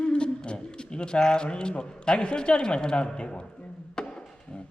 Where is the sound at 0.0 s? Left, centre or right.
Left.